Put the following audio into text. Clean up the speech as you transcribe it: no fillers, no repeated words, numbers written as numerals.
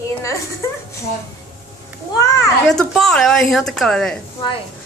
What? You have to pour that one, you cannot take out like that. Why?